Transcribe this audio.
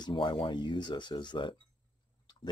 Why I want to use this is that